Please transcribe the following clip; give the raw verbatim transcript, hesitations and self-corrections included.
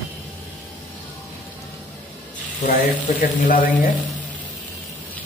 पूरा एक पैकेट मिला देंगे।